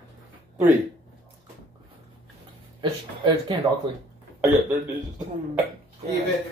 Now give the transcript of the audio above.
3. It's canned dog food. I got 3 dishes. Even.